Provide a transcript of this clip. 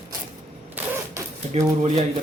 எப்படியோ ஒரு வழியாக இதை.